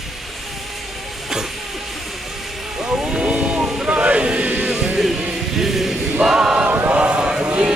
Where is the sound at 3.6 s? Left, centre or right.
Centre.